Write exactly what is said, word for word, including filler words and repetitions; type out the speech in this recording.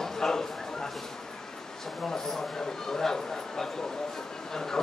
સપનામાં સવા ખવડાવો.